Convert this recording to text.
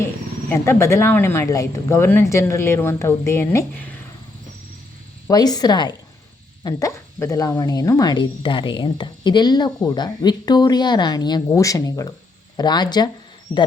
ಅಂತ ಬದಲಾವಣೆ ಮಾಡಲಾಯಿತು. ಗವರ್ನರ್ ಜನರಲ್ ಇರುವಂಥ ಹುದ್ದೆಯನ್ನೇ ವೈಸ್ರಾಯ್ ಅಂತ ಬದಲಾವಣೆಯನ್ನು ಮಾಡಿದ್ದಾರೆ ಅಂತ. ಇದೆಲ್ಲ ಕೂಡ ವಿಕ್ಟೋರಿಯಾ ರಾಣಿಯ ಘೋಷಣೆಗಳು. ರಾಜ.